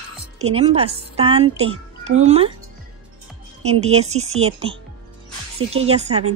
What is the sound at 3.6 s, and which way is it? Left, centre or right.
A woman's voice, right.